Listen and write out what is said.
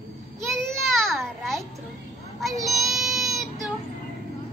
ಎಲ್ಲ ರೈತರು ಅಲ್ಲೇ ಇದ್ರು.